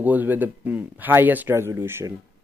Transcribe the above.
Goes with the highest resolution.